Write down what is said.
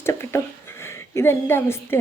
ഇഷ്ടപ്പെട്ടോ? ഇതെന്റെ അവസ്ഥയാണ്.